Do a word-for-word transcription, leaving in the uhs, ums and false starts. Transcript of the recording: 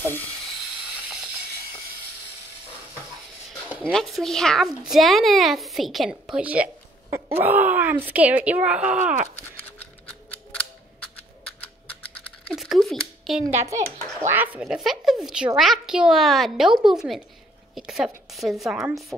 Next we have Dennis. He can push it. Raw, I'm scary. Raw. It's goofy. And that's it. Last but this is Dracula. No movement except for his arm.